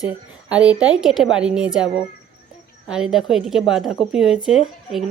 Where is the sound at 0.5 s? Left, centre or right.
Centre.